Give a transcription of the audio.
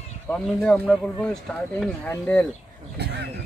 সব মিলে আমরা বলবো স্টার্টিং হ্যান্ডেল।